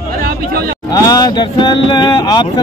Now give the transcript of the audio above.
हाँ, दरअसल आप।